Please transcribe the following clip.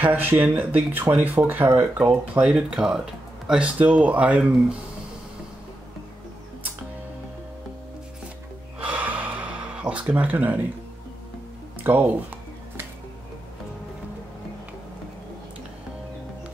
Cash in the 24 karat gold plated card. I'm Oscar Macagnone. Gold.